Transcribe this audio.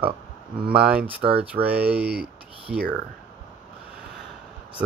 Oh, mine starts right here. So